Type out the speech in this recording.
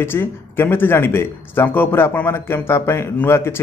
କେମିତି ଜାଣିବେ ତାଙ୍କ ଉପରେ ଆପଣମାନେ ତା ପାଇଁ ନୂଆ କିଛି।